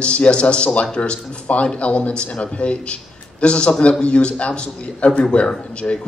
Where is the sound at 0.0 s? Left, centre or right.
Left.